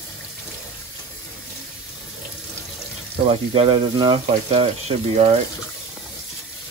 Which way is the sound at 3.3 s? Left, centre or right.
Centre.